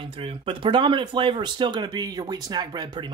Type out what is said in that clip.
Through. But the predominant flavor is still going to be your wheat snack bread pretty much.